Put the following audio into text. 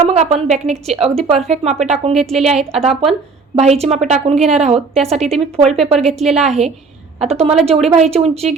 मग आपण बॅकनेकची अगदी परफेक्ट मापे टाकून घेतलेली आहेत. आता आपण बाहीची मापे टाकून घेणार आहोत. त्यासाठी ते मी फोल्ड पेपर घेतलेला आहे. आता तुम्हाला जेवढी बाहीची उंची